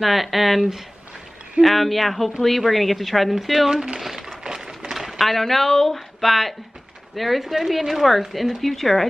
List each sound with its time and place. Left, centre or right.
0.0 s speech: centre
3.7 s speech: right
4.0 s a sound: centre
5.2 s speech: centre